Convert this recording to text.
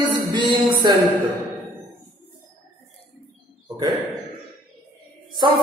Is being sent. Okay. Some